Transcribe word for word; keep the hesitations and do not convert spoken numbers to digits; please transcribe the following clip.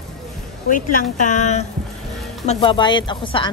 Wait lang ta. Magbabayad ako sa ano.